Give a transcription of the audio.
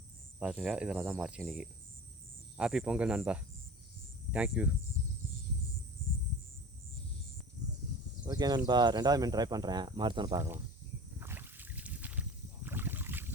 பார்த்துங்க, இதெல்லாம் தான் மாறிச்சு இன்றைக்கி. ஹாப்பி பொங்கல் நண்பா, thank you. Okay நண்பா, ரெண்டாவது மீன் ட்ரை பண்ணுறேன், மாறுத்தான்னு பார்க்கலாம்.